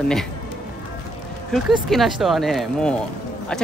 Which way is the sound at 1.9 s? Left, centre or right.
Centre.